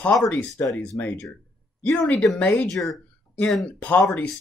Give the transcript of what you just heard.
Poverty studies major. You don't need to major in poverty.